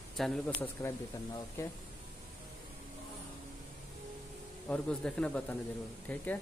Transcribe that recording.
Channel को subscribe भी करना, ओके। और कुछ देखना बताना जरूर, ठीक है।